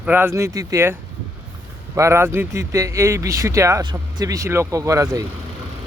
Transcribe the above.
রাজনীতিতে এই বিষয়টা সবচেয়ে বেশি লক্ষ্য করা যায়।